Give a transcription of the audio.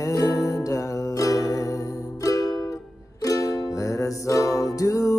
And our land. Let us all do.